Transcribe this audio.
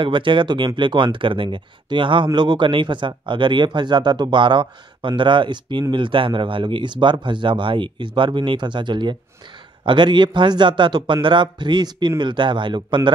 बचेगा तो game play को अंत कर देंगे। तो यहाँ हम लोगों का नहीं फंसा, अगर ये फंस जाता तो 12-15 स्पिन मिलता है मेरे भाई लोग। इस बार फंस जा भाई, इस बार भी नहीं फंसा। चलिए अगर ये फंस जाता तो 15 फ्री स्पिन मिलता है भाई लोग, 15।